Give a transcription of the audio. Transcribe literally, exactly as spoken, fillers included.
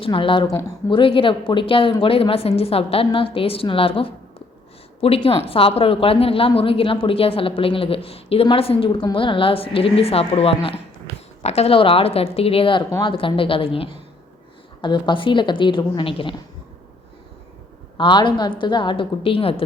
நல்லாயிருக்கும். முருங்கைக்கீரை பிடிக்காதவங்க கூட இது மாதிரி செஞ்சு சாப்பிட்டா இன்னும் டேஸ்ட் நல்லாயிருக்கும், பிடிக்கும் சாப்பிட்ற குழந்தைங்களுக்குலாம். முருங்கைக்கீரைலாம் பிடிக்காது சில பிள்ளைங்களுக்கு. இது மாதிரி செஞ்சு கொடுக்கும்போது நல்லா விரும்பி சாப்பிடுவாங்க. பக்கத்தில் ஒரு ஆடு கத்திக்கிட்டே தான் இருக்கும், அது கண்டுக்காதீங்க. அது பசியில் கத்திக்கிட்டு இருக்கும்னு நினைக்கிறேன். ஆடும் கத்துது, ஆட்டு குட்டியும் கத்துது.